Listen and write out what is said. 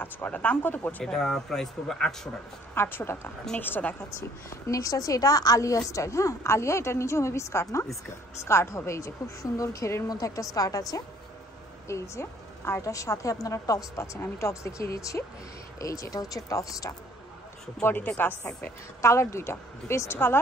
কাজ করা। দাম কত পড়ছে? এটা প্রাইস পড়বে 800 টাকা। 800 টাকা। নেক্সটটা দেখাচ্ছি। নেক্সট আছে এটা আলিয়া স্টাইল। হ্যাঁ, আলিয়া, এটা নিচেও মেবি স্কার্ট না? স্কার্ট হবে। এই যে খুব সুন্দর ঘেরের মধ্যে একটা স্কার্ট আছে, এই যে। আর এটার সাথে আপনারা টপস পাচ্ছেন। আমি টপস দেখিয়ে দিচ্ছি। এই যে এটা হচ্ছে টপসটা, বডিতে কাজ থাকবে। কালার দুইটা, পেস্ট কালার।